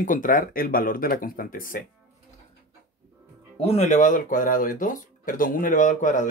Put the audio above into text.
Encontrar el valor de la constante c. 1 elevado al cuadrado es 2, perdón, 1 elevado al cuadrado.